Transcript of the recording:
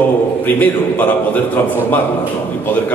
Primero para poder transformarla, ¿no? Y poder